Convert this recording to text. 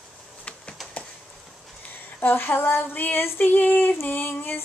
Oh, how lovely is the evening, is